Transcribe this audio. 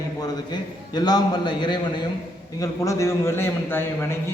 போகிறதுக்கு எல்லாம் வல்ல இறைவனையும் எங்கள் குலதெய்வம் வெள்ளையம்மன் தாயையும் வணங்கி.